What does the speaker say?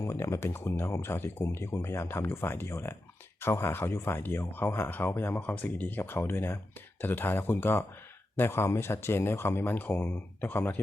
หมดเนี่ยมันเป็นคุณนะผมชาวราศีกุมภ์ที่คุณพยายามทำอยู่ฝ่ายเดียวแหละเข้าหาเขาอยู่ฝ่ายเดียว เข้าหาเขาพยายามมาความรู้สึกดีๆกับเขาด้วยนะ แต่สุดท้ายแล้วคุณก็ได้ความไม่ชัดเจนได้ความไม่มั่นคงได้ความรักที่